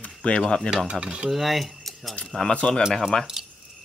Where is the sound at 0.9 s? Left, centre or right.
Right.